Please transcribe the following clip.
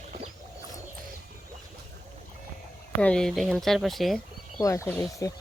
আর এই দেখেন চারপাশে কুয়াশা রয়েছে।